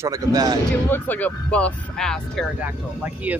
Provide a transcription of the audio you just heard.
Of that. He looks like a buff ass pterodactyl. Like he is.